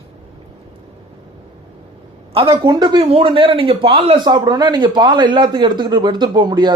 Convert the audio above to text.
அதை கொண்டு போய் 3 நேரம் நீங்க பால்ல சாப்பிடணும்னா நீங்க பாலை எல்லாத்துக்கும் எடுத்துட்டு போக முடியாது.